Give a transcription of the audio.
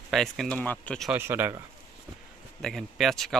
Price কিন্তু মাত্র 600 টাকা। দেখেন প্যাচ।